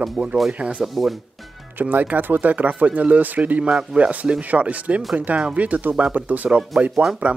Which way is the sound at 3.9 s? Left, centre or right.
Right.